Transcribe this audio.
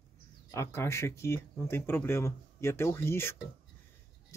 A caixa aqui não tem problema. E até o risco.